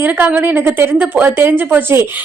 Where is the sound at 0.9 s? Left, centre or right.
Centre.